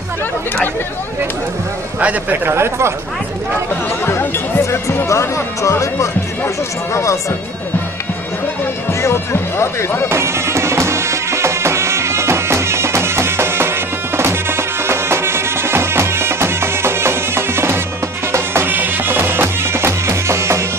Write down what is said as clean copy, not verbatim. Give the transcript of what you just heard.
Айде, Петре. Къде е това? Цецо, Дани, Чалепа, ти кажеш тогава аз съм.